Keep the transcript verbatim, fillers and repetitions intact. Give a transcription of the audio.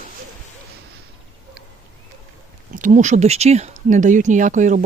Тому що дощі не дають ніякої роботи.